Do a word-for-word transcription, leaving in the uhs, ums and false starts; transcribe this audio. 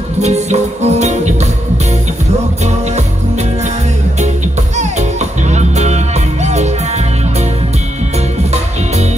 Tus ojos, loco de tu labio.